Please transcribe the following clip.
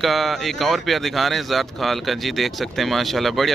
का एक और पेयर दिखा रहे हैं जर्द खाल का जी, देख सकते हैं माशाल्लाह बढ़िया।